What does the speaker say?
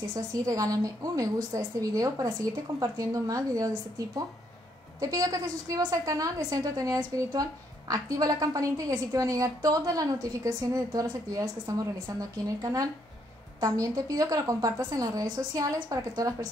Si es así, regálame un me gusta a este video para seguirte compartiendo más videos de este tipo. Te pido que te suscribas al canal de Centro Eternidad Espiritual, activa la campanita y así te van a llegar todas las notificaciones de todas las actividades que estamos realizando aquí en el canal. También te pido que lo compartas en las redes sociales para que todas las personas